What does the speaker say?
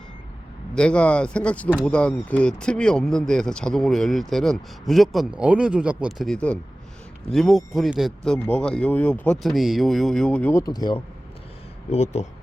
내가 생각지도 못한 그 틈이 없는 데에서 자동으로 열릴 때는 무조건 어느 조작 버튼이든 리모컨이 됐든 뭐가 요 버튼이 요것도 돼요. 요것도.